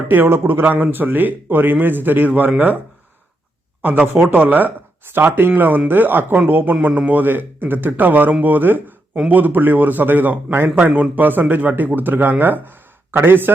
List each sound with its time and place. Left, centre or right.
0.1 s a man's voice: right
0.6 s a man's voice: right
4.3 s a man's voice: right
6.8 s a man's voice: right